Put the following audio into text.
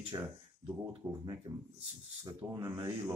Tiče dogodkov v nekem svetovnem merilu.